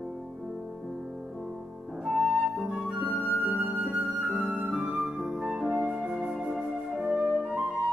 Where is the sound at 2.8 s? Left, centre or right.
Centre.